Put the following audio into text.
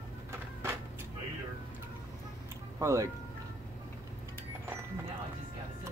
Later. Probably like. Now I just gotta.